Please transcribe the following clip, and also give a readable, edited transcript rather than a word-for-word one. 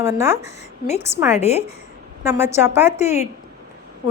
Mix ಮಾಡಿ ನಮ್ಮ ಚಪಾತಿ.